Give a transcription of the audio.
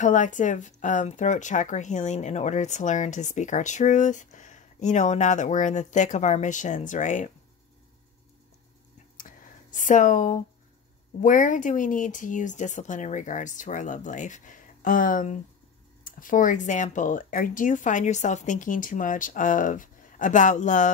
Collective throat chakra healing in order to learn to speak our truth, you know, now that we're in the thick of our missions, right? So where do we need to use discipline in regards to our love life? For example, do you find yourself thinking too much about love?